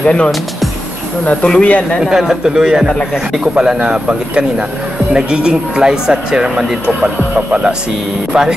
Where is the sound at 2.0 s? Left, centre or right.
Centre.